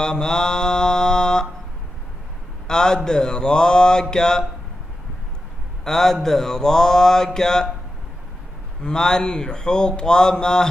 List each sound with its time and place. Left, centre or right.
0.0 s mantra: centre
2.7 s speech: centre
5.9 s speech: centre
8.8 s speech: centre